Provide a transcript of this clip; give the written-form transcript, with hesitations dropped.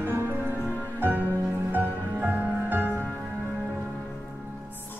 (no speech)